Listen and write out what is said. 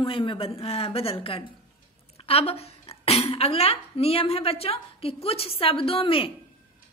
में बदलकर। अब अगला नियम है बच्चों कि कुछ शब्दों में।